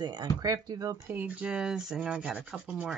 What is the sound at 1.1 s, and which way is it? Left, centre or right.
Speech, right.